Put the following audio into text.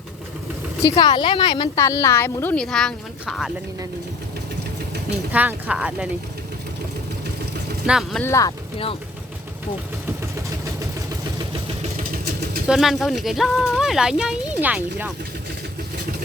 สิขาดแล้วไม้มันตันหลาย มึงดูนี่ทางนี่มันขาดแล้วนี่นะ นี่ นี่ทางขาดแล้วนี่ น้ำมันหลาดพี่น้อง โอ้ สวนมันเขานี่ก็หลายหลายใหญ่ใหญ่พี่น้อง